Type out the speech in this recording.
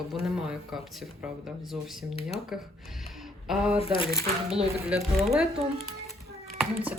Бо немає капців, правда, зовсім ніяких. А далі тут блок для туалету. Ну, це